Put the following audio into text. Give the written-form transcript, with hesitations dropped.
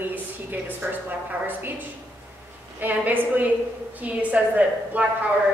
He gave his first Black Power speech. And basically, he says that Black Power